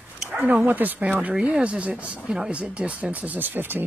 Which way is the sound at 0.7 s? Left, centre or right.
Right.